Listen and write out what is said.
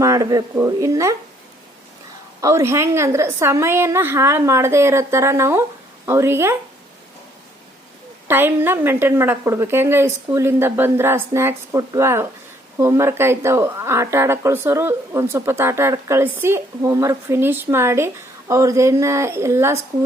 ಮಾಡಬೇಕು. ಇನ್ನು ಅವ್ರು ಹೆಂಗಂದ್ರೆ ಸಮಯನ ಹಾಳು ಮಾಡದೇ ಇರೋ ಥರ ನಾವು ಅವರಿಗೆ ಟೈಮ್ನ ಮೇಂಟೈನ್ ಮಾಡಕ್ಕೆ ಕೊಡ್ಬೇಕು. ಹೆಂಗೆ ಈ ಸ್ಕೂಲಿಂದ ಬಂದ್ರೆ ಸ್ನ್ಯಾಕ್ಸ್ ಕೊಟ್ವಾ, ಹೋಮ್ವರ್ಕ್ ಆಯ್ತು, ಆಟ ಆಡಕ್ಕೆ ಕಳ್ಸೋರು ಒಂದು ಸ್ವಲ್ಪ ಹೊತ್ತು ಆಟ ಆಡಕ್ಕೆ ಕಳಿಸಿ, ಹೋಮ್ವರ್ಕ್ ಫಿನಿಶ್ ಮಾಡಿ ಅವ್ರದ್ದೇನು ಎಲ್ಲ ಸ್ಕೂಲ್.